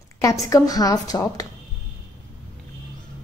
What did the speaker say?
Capsicum half chopped.